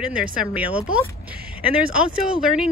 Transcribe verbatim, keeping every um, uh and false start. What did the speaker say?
There's some available. And there's also a learning